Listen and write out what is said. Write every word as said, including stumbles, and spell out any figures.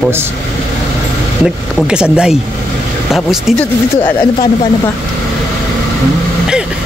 Tapos, nag, huwag ka sanday. Tapos, dito, dito, dito, ano pa, ano pa, ano pa?